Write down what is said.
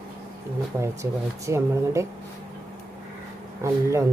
അങ്ങനെ കുഴച്ച് കുഴച്ച് നമ്മളിങ്ങോട്ട് നല്ല.